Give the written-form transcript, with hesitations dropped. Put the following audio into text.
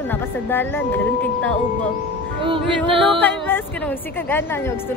Nakasadalan, daghan kay tao ba? Oh, Uy, ulo kay bes kana magsikag ana niyo.